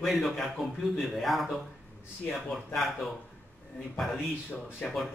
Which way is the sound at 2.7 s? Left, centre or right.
Centre.